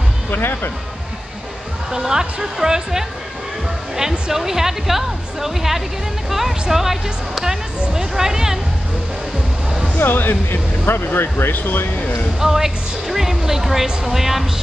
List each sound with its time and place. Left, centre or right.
0.3 s speech: left
1.9 s speech: centre
9.9 s speech: left
11.1 s speech: left
12.4 s speech: centre